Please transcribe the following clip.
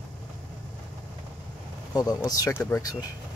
Hold on, let's check the brake switch.